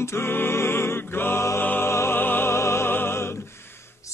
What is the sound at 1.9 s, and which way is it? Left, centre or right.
Music, left.